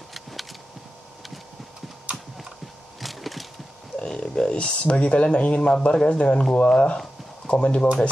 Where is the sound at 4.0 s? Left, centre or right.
Centre.